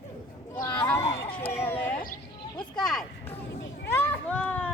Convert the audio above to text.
Увага, включили. Пускай.